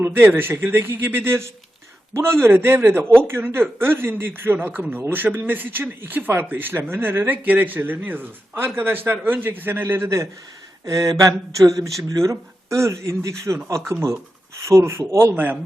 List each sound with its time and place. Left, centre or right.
0.0 s speech: right
10.8 s a sound: right
12.0 s speech: right